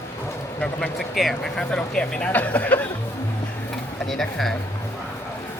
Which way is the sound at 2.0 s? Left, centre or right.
Centre.